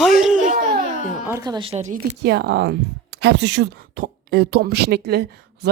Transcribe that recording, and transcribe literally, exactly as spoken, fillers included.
Hayır. Arkadaşlar ya. Ya arkadaşlar yedik ya. Hepsi şu to, e, tombişnekle.